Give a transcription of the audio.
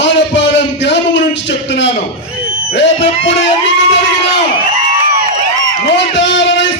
వాడపాలెం గ్రామం నుంచి చెప్తున్నాను, రేపెప్పుడు ఎన్నిక జరిగినా 160.